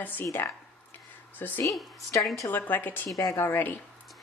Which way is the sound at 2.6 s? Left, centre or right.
Left.